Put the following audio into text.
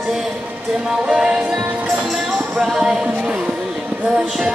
Did my words not come out right? Though I try.